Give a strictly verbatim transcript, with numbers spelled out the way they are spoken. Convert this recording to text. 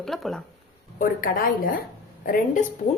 போகலாம். ஒரு கடாயில் ரெண்டு ஸ்பூன்.